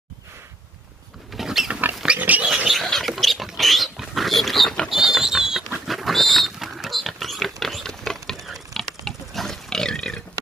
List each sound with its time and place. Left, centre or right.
1.3 s mechanisms: centre
1.7 s rodents: right
2.0 s pig: right
2.4 s roaring cats: centre
2.8 s pig: centre
5.9 s rodents: centre